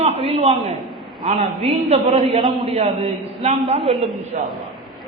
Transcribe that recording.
வீழ்வாங்க. ஆனா வீழ்ந்த பிறகு எழ முடியாது. இஸ்லாம் தான் வெல்லும் இன்ஷா அல்லாஹ்.